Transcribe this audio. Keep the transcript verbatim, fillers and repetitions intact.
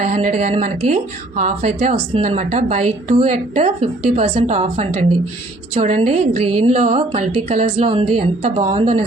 Hundred కానీ మనకి of అయితే వస్తుందన్నమాట. Buy two at fifty percent off అంటండి. చూడండి, గ్రీన్లో మల్టీ కలర్స్లో ఉంది, ఎంత బాగుందో.